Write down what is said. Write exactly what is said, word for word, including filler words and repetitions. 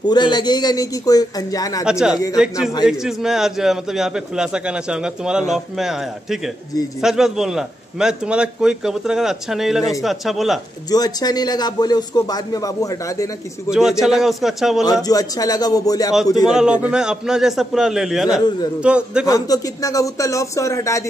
पूरा लगेगा नहीं कि कोई अनजान आदमी। लगेगा। अच्छा, एक चीज एक चीज मैं आज मतलब यहाँ पे खुलासा करना चाहूंगा, तुम्हारा लॉफ्ट में आया, ठीक है? जी जी। सच बात बोलना, मैं तुम्हारा कोई कबूतर अगर अच्छा नहीं लगा उसका अच्छा बोला, जो अच्छा नहीं लगा आप बोले उसको बाद में बाबू हटा देना, किसी को जो अच्छा लगा उसको अच्छा बोला, और जो अच्छा लगा वो बोले आप। और तुम्हारा लॉफ्ट में अपना जैसा पूरा ले लिया ना। जरूर जरूर। तो देखो हम तो कितना कबूतर लॉफ्ट से और हटा दिया।